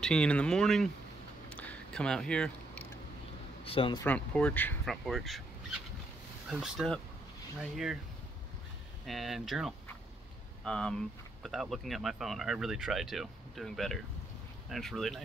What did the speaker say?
In the morning, come out here, sit on the front porch, post up right here, and journal. Without looking at my phone. I really try to. I'm doing better. And it's really nice.